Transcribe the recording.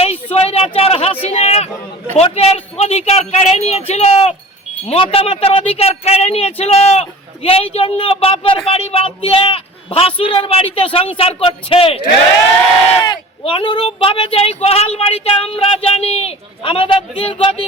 এই স্বৈরাচার হাসিনা ভোটের অধিকার কেড়ে নিয়েছিল, মতামতের অধিকার কেড়ে নিয়েছিল, এই জন্য বাপের বাড়ি বাদ দিয়ে ভাসুরের বাড়িতে সংসার করছে। অনুরূপ ভাবে যে এই গোহাল বাড়িতে আমরা জানি আমাদের দীর্ঘদিন।